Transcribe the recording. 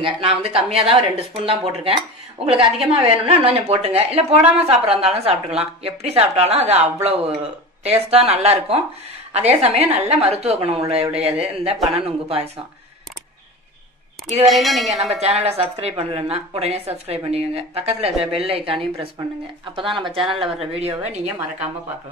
நான் வந்து கம்மியாக தான் 2 ஸ்பூன் தான் போட்டிருக்கேன். உங்களுக்கு அதிகமாக வேணும்னா இன்னும் கொஞ்சம் போட்டுங்க. இல்லை போடாமல் சாப்பிட்றதாலும் சாப்பிட்டுக்கலாம். எப்படி சாப்பிட்டாலும் அது அவ்வளோ டேஸ்ட்டாக நல்லாயிருக்கும். அதே சமயம் நல்ல மருத்துவ குணம் உடையது இந்த பனநுங்கு பாயசம். இதுவரையிலும் நீங்கள் நம்ம சேனலை சப்ஸ்கிரைப் பண்ணலைன்னா உடனே சப்ஸ்கிரைப் பண்ணிக்கோங்க. பக்கத்தில் இருக்கிற பெல் ஐக்கானையும் ப்ரெஸ் பண்ணுங்கள். அப்போ தான் நம்ம சேனலில் வர்ற வீடியோவை நீங்கள் மறக்காமல் பார்க்கலாம்.